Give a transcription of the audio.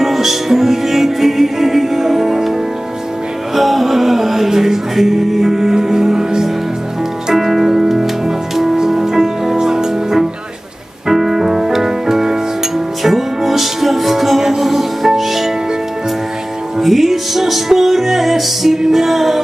Σπουργίτη αλητή. Κι όμως κι αυτός ίσως μπορέσει μια